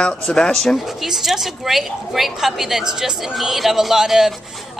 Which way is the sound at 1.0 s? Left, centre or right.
Centre.